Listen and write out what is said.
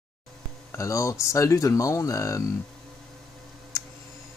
Alors, salut tout le monde.